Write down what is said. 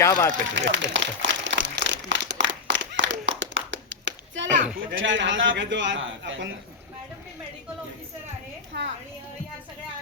क्या बात है. चला. हा सगळा जो आज आपण मॅडम, मी मेडिकल ऑफिसर आहे आणि ह्या सगळ्या.